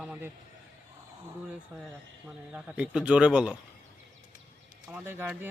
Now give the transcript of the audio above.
আমাদের দূরে সরে মানে রাখার একটু জোরে বলো। আমাদের গার্ডিয়ান।